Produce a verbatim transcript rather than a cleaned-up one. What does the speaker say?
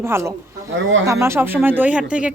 ভালো। তো আমরা সবসময় দইহাট থেকে।